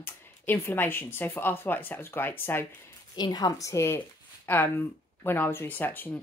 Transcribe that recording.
inflammation. So for arthritis, that was great. So in humps here, when I was researching,